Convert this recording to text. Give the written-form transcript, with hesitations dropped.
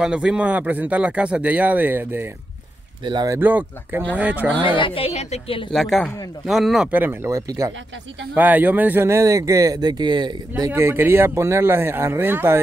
Cuando fuimos a presentar las casas de allá de la Block que hemos hecho. Ajá, que hay gente que les la casa. No, no, no, espéreme, lo voy a explicar. Vaya, yo mencioné de que quería ponerlas a renta.